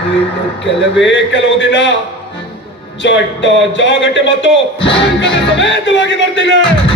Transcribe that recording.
ಇನ್ನು ಕೆಲವೇ ಕೆಲವು ದಿನ ಚಟ್ಟ ಜಾಗಟೆ ಮತ್ತು ಅಂಕದ ಸಮೇತವಾಗಿ ಬರ್ತೀನಿ.